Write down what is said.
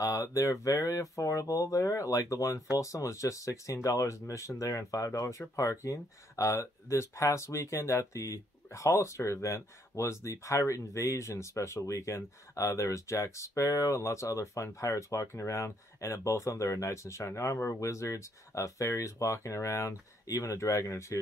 They're very affordable there. Like the one in Folsom was just $16 admission there and $5 for parking. This past weekend at the Hollister event was the Pirate Invasion special weekend. There was Jack Sparrow and lots of other fun pirates walking around, and at both of them there were knights in shining armor, wizards, fairies walking around, even a dragon or two.